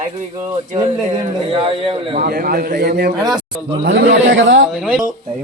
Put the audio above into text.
నలుగురు ఒకటే కదా.